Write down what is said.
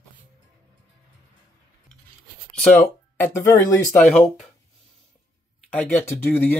So, at the very least, I hope I get to do the